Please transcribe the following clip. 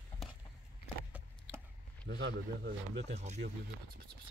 بیا بیا بیا بیا بیا بیا بیا.